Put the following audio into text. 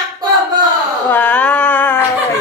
Wow!